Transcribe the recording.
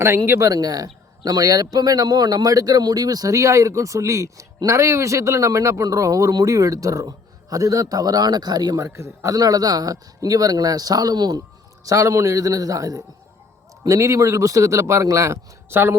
ஆனால் இங்கே பாருங்க, நம்ம எப்பவுமே நம்ம எடுக்கிற முடிவு சரியாக இருக்குன்னு சொல்லி நிறைய விஷயத்தில் நம்ம என்ன பண்ணுறோம், ஒரு முடிவு எடுத்துடுறோம். அதுதான் தவறான காரியமாக இருக்குது. அதனால தான் இங்கே பாருங்களேன், சாலமோன் எழுதுனது தான் இது. இந்த நீதிமொழிகள் புஸ்தகத்தில் பாருங்களேன், சாலமோன்.